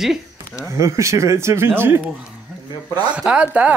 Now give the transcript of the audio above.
O chevette eu vendi. Não, o meu prato. Ah, tá.